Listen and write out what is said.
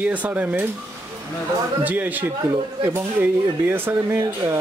BSRM এর GI শিটগুলো এবং এই বিএসআরএম এর।